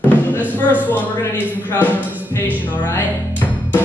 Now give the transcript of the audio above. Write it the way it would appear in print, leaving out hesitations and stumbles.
So this first one, we're gonna need some crowd participation, all right?